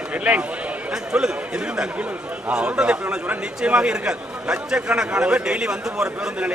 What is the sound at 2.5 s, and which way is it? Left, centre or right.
A man's voice, centre.